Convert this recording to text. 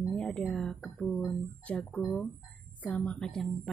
Ini ada kebun jagung sama kacang.